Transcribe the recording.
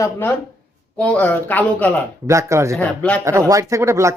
আপনার কালো colour, black colour যেটা, হ্যাঁ, black colour। একটা হোয়াইট থাকবে, একটা ব্ল্যাক।